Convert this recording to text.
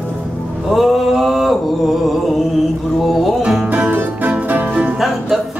Oh, ombro a ombro, tanta.